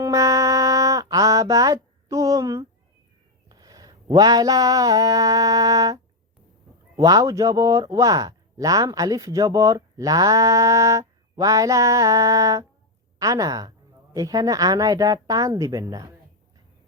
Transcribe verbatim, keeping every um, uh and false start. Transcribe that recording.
মা আবাদতুম ওয়ালা, ওয়াও জবর ওয়া, লাম আলিফ জবর লা, ওয়ালা আনা, এখানে আনা এটা টান দিবেন না।